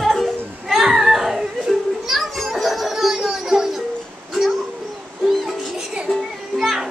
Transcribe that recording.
No, no, no, no, no, no, no. No.